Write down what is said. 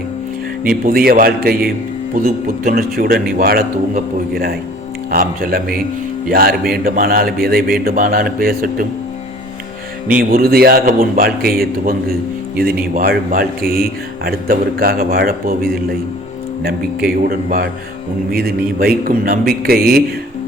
நீ புதிய வாழ்க்கையை புது புத்துணர்ச்சியுடன் நீ வாழ துவங்கப் போகிறாய். ஆம் செல்லமே, யார் வேண்டுமானாலும் எதை வேண்டுமானாலும் பேசட்டும், நீ உறுதியாக உன் வாழ்க்கையை துவங்கு. இது நீ வாழும் வாழ்க்கையை அடுத்தவருக்காக வாழப்போவதில்லை. நம்பிக்கையுடன் வாழ். உன் மீது நீ வைக்கும் நம்பிக்கை.